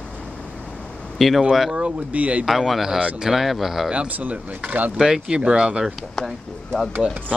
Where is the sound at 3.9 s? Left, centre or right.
Right.